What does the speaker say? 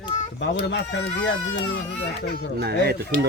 বাবুর মাঝখানে দিয়ে আর দুজনের মাঝখানে একটা করো। না, এই তো সুন্দর।